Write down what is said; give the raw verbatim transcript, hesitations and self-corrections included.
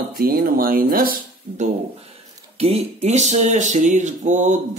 तीन माइनस दो, कि इस सीरीज को।